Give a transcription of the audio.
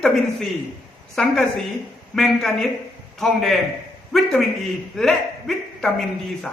ตามินซี สังกะสี แมงกานีสทองแดง วิตามินอ e และวิตามินดี3